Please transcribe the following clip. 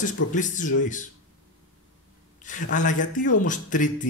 Στις προκλήσεις της ζωής. Αλλά γιατί όμως τρίτη